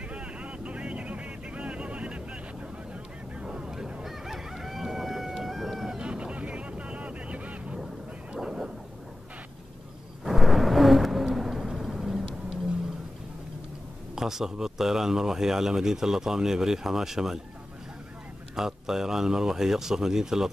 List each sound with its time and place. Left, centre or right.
0.1 s vehicle: right
3.3 s crowing: right; by 5.9 s centre
5.9 s vehicle: right
8.4 s thunder: centre
10.2 s vehicle: centre
14.1 s speech: centre
18.6 s speech: centre